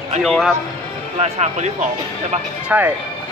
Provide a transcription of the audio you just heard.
จีโอครับ ราชาคนที่สองใช่ปะ ใช่